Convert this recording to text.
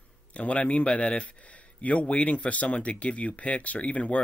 And what I mean by that, if you're waiting for someone to give you picks, or even worse,